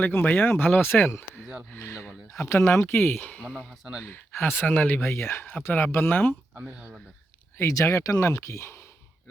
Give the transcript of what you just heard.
আলাইকুম ভাইয়া, ভালো আছেন? জি আলহামদুলিল্লাহ ভালো আছি। আপনার নাম কি? আমার নাম হাসান আলী। হাসান আলী ভাইয়া, আপনার আব্বার নাম? আমির হাওলাদার। এই জায়গাটার নাম কি?